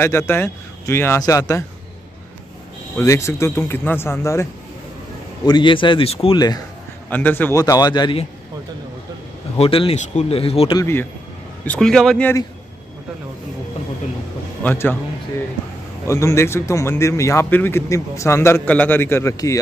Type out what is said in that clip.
जाता है जो यहाँ से आता है। और देख सकते हो तुम कितना शानदार है। और ये शायद स्कूल है, अंदर से बहुत आवाज़ आ रही है। होटल है, होटल। होटल नहीं, स्कूल है, होटल भी है। स्कूल की आवाज़ नहीं आ रही? होटल है, hotel, open hotel, ऊपर। अच्छा। रूम से। और तुम देख सकते हो मंदिर में यहाँ पर भी कितनी शानदार कलाकारी कर रखी है।